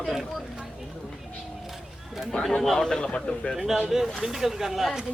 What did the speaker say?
மாவட்டங்களை மட்டும் பேர். ரெண்டாவது திண்டுக்கல் இருக்காங்களா?